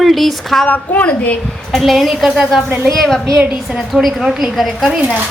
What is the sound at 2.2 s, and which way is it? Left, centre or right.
Speech, centre.